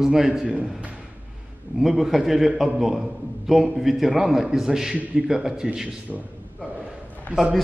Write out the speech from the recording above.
Знаете, мы бы хотели одно – дом ветерана и защитника Отечества.